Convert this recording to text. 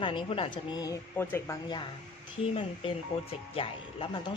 ณะนี้คุณอาจจะมีโปรเจกต์บางอย่างที่มันเป็นโปรเจกต์ใหญ่ แล้วมันต้อง